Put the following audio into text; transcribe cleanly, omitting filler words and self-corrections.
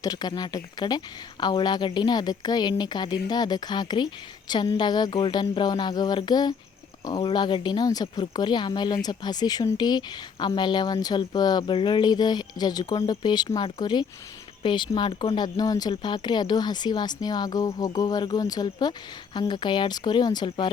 ಉತ್ತರ ಕರ್ನಾಟಕದ ಕಡೆ. ಆ ಉಳ್ಳಾಗಡ್ಡಿನ ಅದಕ್ಕೆ ಎಣ್ಣೆ ಕಾದಿಂದ ಅದಕ್ಕೆ ಹಾಕಿರಿ. ಚಂದಾಗ ಗೋಲ್ಡನ್ ಬ್ರೌನ್ ಆಗೋವರ್ಗೆ ಉಳ್ಳಾಗಡ್ಡಿನ ಒಂದು ಸ್ವಲ್ಪ ಹುರ್ಕೊರಿ. ಆಮೇಲೆ ಒಂದು ಸ್ವಲ್ಪ ಹಸಿ ಶುಂಠಿ, ಆಮೇಲೆ ಒಂದು ಸ್ವಲ್ಪ ಬೆಳ್ಳುಳ್ಳಿದು ಜಜ್ಕೊಂಡು ಪೇಸ್ಟ್ ಮಾಡ್ಕೊರಿ. ಪೇಸ್ಟ್ ಮಾಡ್ಕೊಂಡು ಅದನ್ನೂ ಒಂದು ಸ್ವಲ್ಪ ಹಾಕಿರಿ. ಅದು ಹಸಿ ವಾಸನೆ ಹೋಗೋವರೆಗೂ ಒಂದು ಸ್ವಲ್ಪ ಹಂಗೆ ಕೈಯಾಡ್ಸ್ಕೊರಿ. ಒಂದು ಸ್ವಲ್ಪ.